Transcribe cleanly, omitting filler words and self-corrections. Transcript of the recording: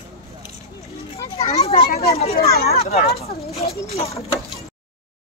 ఎంత సార్ టెంకాయ? 30 రూపాయలా?